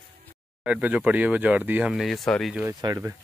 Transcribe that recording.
Side पे जो पड़ी है वो झाड़ दी है हमने, ये सारी जो है साइड पे।